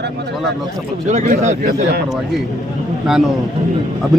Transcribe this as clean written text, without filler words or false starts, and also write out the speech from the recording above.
ಕೋಲಾರ ಲೋಕಸಭಾ ಕ್ಷೇತ್ರದ ಜನತೆಯ ಪರವಾಗಿ ನಾನು.